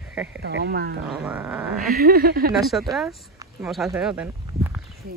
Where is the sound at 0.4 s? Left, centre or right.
Right.